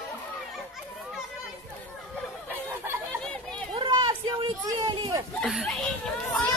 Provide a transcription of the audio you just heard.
Ура, все улетели!